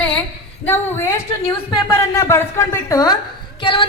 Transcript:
ನಾವು waste news paper ಅನ್ನ ಬಳಸ್ಕೊಂಡ್ಬಿಟ್ಟು ಕೆಲವೊಂದು.